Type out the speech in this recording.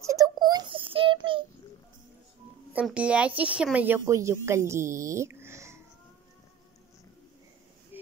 Ce drăguț, Semi! Îmi place să mă joc cu jucării.